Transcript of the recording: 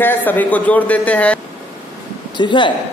है, सभी को जोड़ देते हैं, ठीक है।